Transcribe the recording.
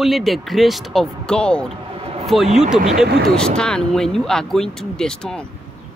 Only the grace of God for you to be able to stand when you are going through the storm.